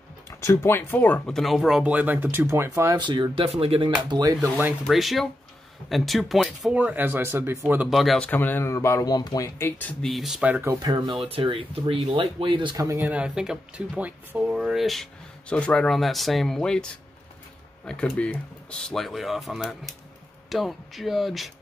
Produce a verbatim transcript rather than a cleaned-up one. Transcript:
two point four with an overall blade length of two point five, so you're definitely getting that blade to length ratio. And two point four, as I said before, the Bugout's coming in at about a one point eight. The Spyderco Paramilitary three lightweight is coming in at, I think, up two point four-ish. So it's right around that same weight. I could be slightly off on that. Don't judge.